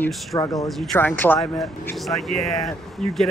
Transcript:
You struggle as you try and climb it. She's like, yeah, you get